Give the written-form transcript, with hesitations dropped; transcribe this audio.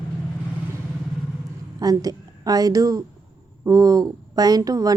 అంతే. 5.1.